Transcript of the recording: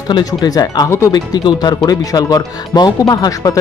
ছুটে যায়। আহত ব্যক্তিকে উদ্ধার করে বিশালগড় মহকুমা হাসপাতালে।